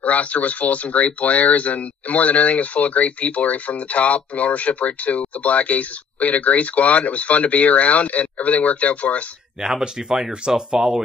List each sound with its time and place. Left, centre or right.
0.0 s speech: left
9.6 s speech: right